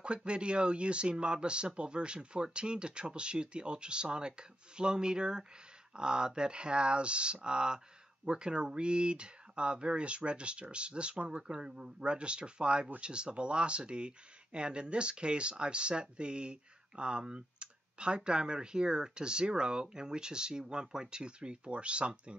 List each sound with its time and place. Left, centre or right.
0.0 s speech: right